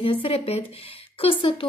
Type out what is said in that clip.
Repet, căsătorie.